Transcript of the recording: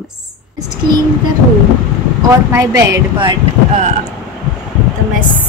Just clean the room or my bed, but the mess.